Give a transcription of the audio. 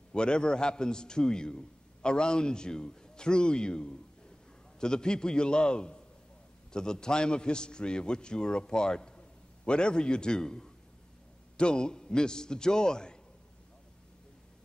Whatever happens to you, around you, through you, to the people you love, to the time of history of which you are a part, whatever you do, don't miss the joy.